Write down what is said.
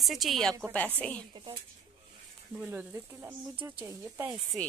पैसे चाहिए आपको, पैसे बोलो तो कि मुझे चाहिए पैसे।